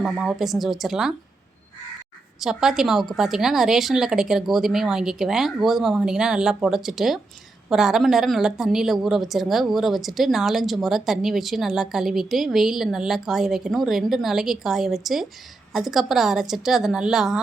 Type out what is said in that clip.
நம்ம மாவு பிசைஞ்சு வச்சிடலாம். சப்பாத்தி மாவுக்கு பார்த்திங்கன்னா நான் ரேஷனில் கிடைக்கிற கோதுமையும் வாங்கிக்குவேன். கோதுமை வாங்கினீங்கன்னா நல்லா புடச்சிட்டு ஒரு அரை மணி நேரம் நல்லா தண்ணியில் ஊற வச்சுருங்க. ஊற வச்சுட்டு 4-5 முறை தண்ணி வச்சு நல்லா கழுவிட்டு வெயிலில் நல்லா காய வைக்கணும். 2 நாளைக்கு காய வச்சு அதுக்கப்புறம் அரைச்சிட்டு அதை நல்லா.